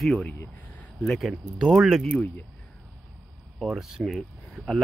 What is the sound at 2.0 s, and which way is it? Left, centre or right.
Speech, left.